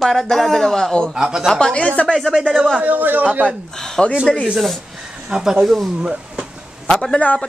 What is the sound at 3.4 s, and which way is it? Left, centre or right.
Speech, centre.